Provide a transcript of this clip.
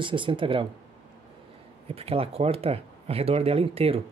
60 graus. É porque ela corta ao redor dela inteiro.